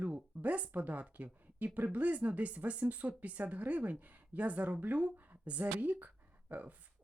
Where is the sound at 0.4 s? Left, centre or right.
Right.